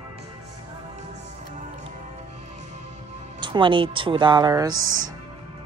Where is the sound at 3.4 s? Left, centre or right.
Centre.